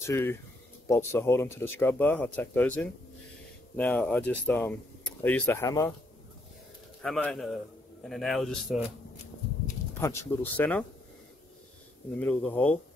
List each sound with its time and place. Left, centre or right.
0.0 s speech: centre
7.0 s a man's voice: centre
9.9 s speech: centre
12.2 s speech: centre